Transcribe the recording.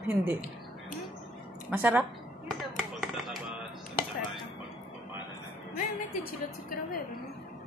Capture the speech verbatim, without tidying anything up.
Hindi. Masarap? Pagtatabas at saka yung pagpapala ng Ma mettici lo zucchero vero, no?